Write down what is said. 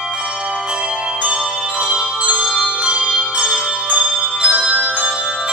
(no speech)